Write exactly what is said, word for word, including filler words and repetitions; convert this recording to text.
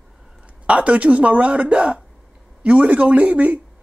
I thought you was my ride or die. You really gonna leave me?